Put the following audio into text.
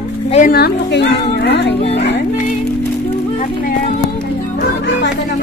Ayan ma'am, okay ninyo. Ayan. At meron din kayo. Naglipatan naman.